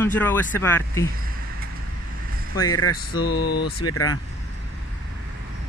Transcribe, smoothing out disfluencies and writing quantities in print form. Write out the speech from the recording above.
Un giro da queste parti, poi il resto si vedrà.